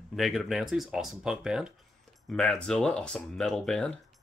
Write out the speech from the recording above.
Negative Nancy's, awesome punk band. Madzilla, awesome metal band.